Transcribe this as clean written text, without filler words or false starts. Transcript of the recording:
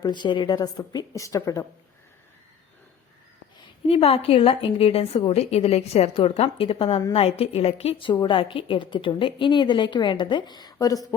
പുളിശ്ശേരിയുടെ recipe ഇഷ്ടപ്പെടും. ഇനി ബാക്കിയുള്ള ഇൻഗ്രീഡിയൻസ് കൂടി ഇതിലേക്ക് ചേർത്ത് കൊടുക്കാം. ഇതിപ്പോൾ നന്നായിട്ട് ഇളക്കി ചൂടാക്കി എടുത്തിട്ടുണ്ട്. ഇനി ഇതിലേക്ക് വേണ്ടത് ഒരു സ്പൂൺ